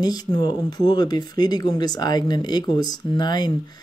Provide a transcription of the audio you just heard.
Nicht nur um pure Befriedigung des eigenen Egos, nein.